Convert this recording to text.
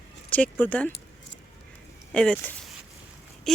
Çek buradan. Evet.